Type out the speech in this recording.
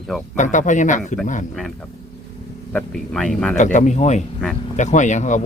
โชค ตั้งแต่พญานาคขึ้นมา แม่นครับแต่ปีใหม่มาแล้ว ตั้งแต่มีห้อย แม่น จากห้อยหยังเขาก็